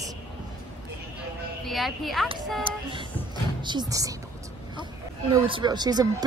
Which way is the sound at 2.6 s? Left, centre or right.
Centre.